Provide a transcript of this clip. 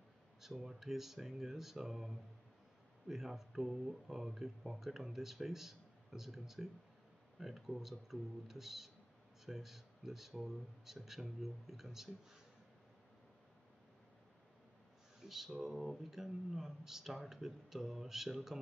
So what he's saying is we have to give pocket on this face. As you can see, it goes up to this face, this whole section view you can see. So we can start with the shell.